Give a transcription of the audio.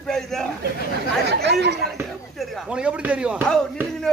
பெய்யுது. அது கேள்வி எனக்கு எப்படி தெரியும்? உனக்கு எப்படி தெரியும்? நின்னுங்கன்னே.